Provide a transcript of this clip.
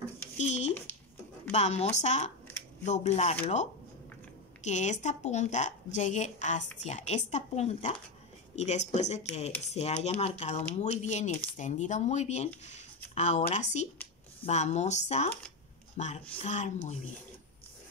Y vamos a doblarlo, que esta punta llegue hacia esta punta, y después de que se haya marcado muy bien y extendido muy bien, ahora sí vamos a marcar muy bien.